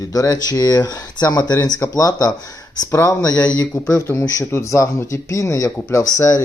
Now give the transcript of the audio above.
До речі, ця материнська плата справна, я її купив, тому що тут загнуті піни, я купляв серію.